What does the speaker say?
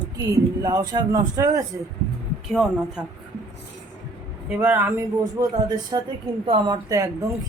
কি লাউ শাক নষ্ট হয়ে গেছে? খেও না, থাক। এবার আমি বসবো তাদের সাথে, কিন্তু আমার তো একদম।